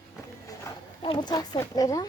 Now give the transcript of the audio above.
Ve bu tarz setleri.